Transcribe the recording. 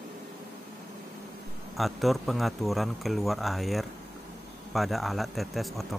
Atur pengaturan keluar air pada alat tetes otomatis.